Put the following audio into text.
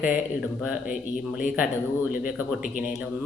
ഇടുമ്പോൾ നമ്മൾ ഈ കടുക് ഉലുവയൊക്കെ പൊട്ടിക്കണേലൊന്നും.